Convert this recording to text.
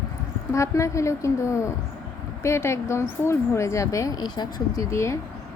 ভাত না খেলেও কিন্তু পেট একদম ফুল ভরে যাবে এই শাকসবজি দিয়ে।